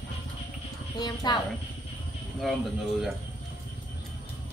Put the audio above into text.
Nghe em sao? Ngon từng người kìa.